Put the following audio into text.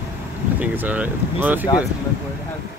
I think it's alright. Well, if you get